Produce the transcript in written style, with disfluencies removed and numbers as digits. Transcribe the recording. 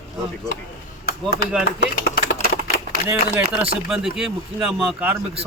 గోపి గారికి, అదేవిధంగా ఇతర సిబ్బందికి, ముఖ్యంగా మా కార్మిక.